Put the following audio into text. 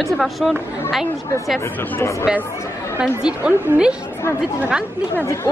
Mitte war schon eigentlich bis jetzt das Beste. Man sieht unten nichts, man sieht den Rand nicht, man sieht oben.